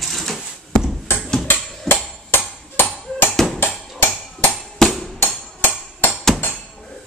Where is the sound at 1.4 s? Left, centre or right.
Left.